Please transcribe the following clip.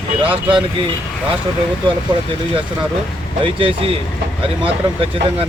ఈ రాష్ట్రానికి, రాష్ట్ర ప్రభుత్వాలకు కూడా తెలియజేస్తున్నారు. దయచేసి అది మాత్రం ఖచ్చితంగా.